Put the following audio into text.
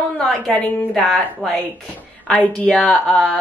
Not getting that like idea